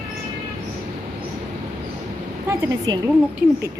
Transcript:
น่าจะเป็นเสียงลูกนกที่มันติด